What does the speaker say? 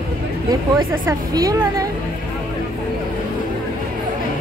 Depois dessa fila, né?